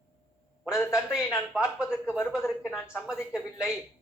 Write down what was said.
உனது தந்தையை நான் பார்ப்பதற்கு வருவதற்கு நான் சம்மதிக்கவில்லை.